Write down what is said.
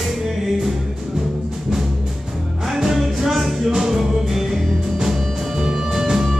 Baby, I never trust your love again.